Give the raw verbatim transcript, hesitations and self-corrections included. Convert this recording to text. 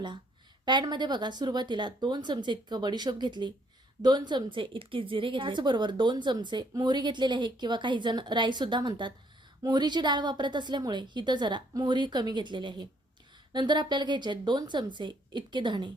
पॅनमध्ये बघा सुरुवातीला दोन चमचे इतकं बडीशोप घेतली, दोन चमचे इतके जिरे घेतले, त्याचबरोबर दोन चमचे मोहरी घेतलेले आहे किंवा काही जण राईसुद्धा म्हणतात. मोहरीची डाळ वापरत असल्यामुळे इथं जरा मोहरी कमी घेतलेली आहे. नंतर आपल्याला घ्यायचे दोन चमचे इतके धणे.